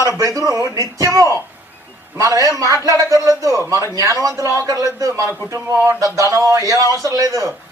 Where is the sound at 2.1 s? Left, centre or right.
Right.